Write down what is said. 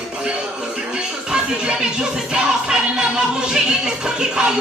Pussy dripping juices, tell her tighten up, no Gucci, eat this cookie, call you.